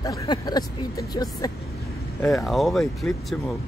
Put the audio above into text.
Raspitat ću se. E, a ovaj klip ćemo